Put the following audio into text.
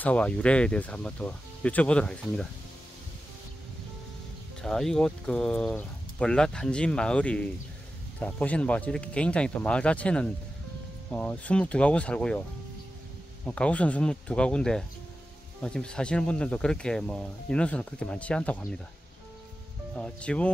역사와 유래에 대해서 한번 또 여쭤보도록 하겠습니다. 자, 이곳 그 벌라탄진 마을이, 자, 보시는 바와 같이 이렇게 굉장히 또 마을 자체는 22가구 살고요. 가구수는 22가구인데 지금 사시는 분들도 그렇게 뭐 인원수는 그렇게 많지 않다고 합니다. 지붕.